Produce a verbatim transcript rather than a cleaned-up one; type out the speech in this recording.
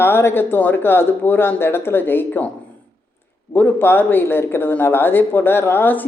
காரகத்துவம் இருக்கோ அது பூரா அந்த இடத்துல ஜெயிக்கும், குரு பார்வையில் இருக்கிறதுனால. அதே போல் ராசி.